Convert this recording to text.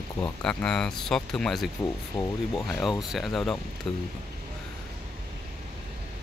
Của các shop thương mại dịch vụ phố đi bộ Hải Âu sẽ dao động từ.